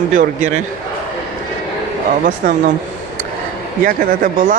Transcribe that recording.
Бюргеры в основном. Я когда-то была.